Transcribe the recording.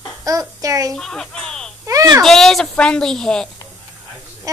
Oh, sorry. He did it as a friendly hit.